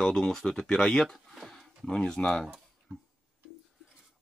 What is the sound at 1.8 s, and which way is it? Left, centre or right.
Speech, centre.